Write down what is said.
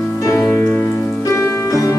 (no speech)